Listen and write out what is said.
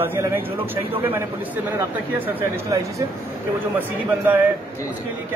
बाजियाँ लगाई, जो लोग शहीद हो गए, मैंने पुलिस से मैंने राब्ता किया सर से, एडिशनल आईजी से, कि वो जो मसीही बंदा है उसके लिए क्या।